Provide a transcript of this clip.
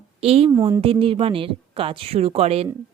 এই মন্দির নির্মাণের কাজ শুরু করেন।